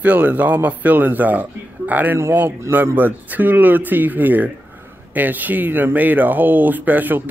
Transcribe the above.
Feelings, all my feelings out. I didn't want nothing but two little teeth here. And she done made a whole special.